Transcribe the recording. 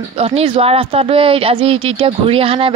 অথনি যোৱা ৰাস্তাটোৱে আজি এতিয়া ঘূৰি অহা নাই।